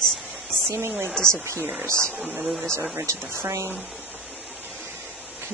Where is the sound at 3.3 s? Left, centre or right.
Right.